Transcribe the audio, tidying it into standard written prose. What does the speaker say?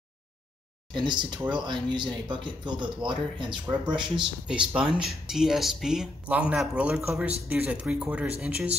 In this tutorial, I am using a bucket filled with water and scrub brushes, a sponge, TSP, Longnap roller covers, these are 3/4 inches,